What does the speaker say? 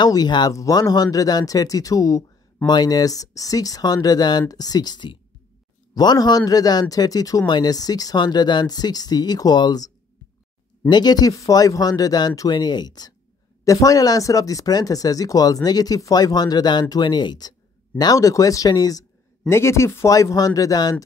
Now we have 132 minus 660. 132 minus 660 equals negative 528. The final answer of this parenthesis equals negative 528. Now the question is, negative 500.